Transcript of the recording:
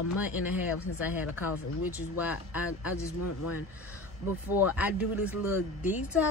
A month and a half since I had a coffee, which is why I just want one before I do this little detox.